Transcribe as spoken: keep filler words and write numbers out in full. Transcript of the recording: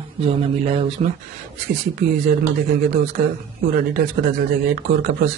जो हमें मिला है उसमें। इसकी C P U Z में देखेंगे तो उसका पूरा डिटेल्स पता चल जाएगा। एट कोर का प्रोसेसर।